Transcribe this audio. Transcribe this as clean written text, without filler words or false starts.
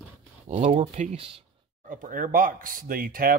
Lower piece. Upper air box, the tab.